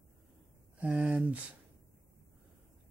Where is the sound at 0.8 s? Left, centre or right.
Right.